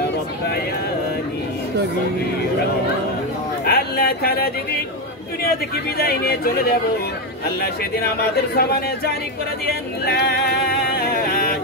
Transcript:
রব্বায়ানি সগীরা। আল্লাহ তাআলা যদি দুনিয়া থেকে বিদায় নিয়ে চলে যাব, আল্লাহ সেদিন আমাদের জবানে জারি করে দিয়েন লা।